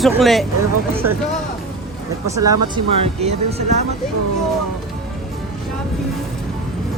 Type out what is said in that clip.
Sukli. Nagpasalamat si Marky. Sabi ko, salamat po.